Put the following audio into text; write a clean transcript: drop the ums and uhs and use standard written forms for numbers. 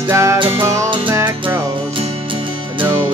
Died upon that cross. No.